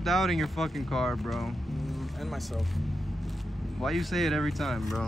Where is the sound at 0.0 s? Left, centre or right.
Centre.